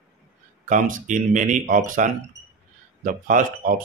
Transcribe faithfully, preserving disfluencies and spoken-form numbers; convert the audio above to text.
Comes in many options. The first option.